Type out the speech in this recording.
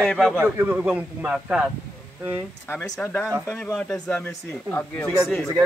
Yo pran moun pou makak. Ah, mesye, ann fèmen parantèz la, mesye.